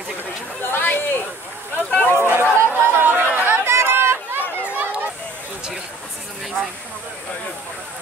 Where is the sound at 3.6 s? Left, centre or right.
Right.